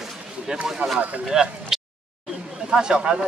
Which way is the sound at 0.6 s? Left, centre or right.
Centre.